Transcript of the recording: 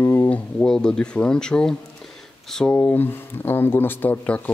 Weld the differential, so I'm gonna start tackle.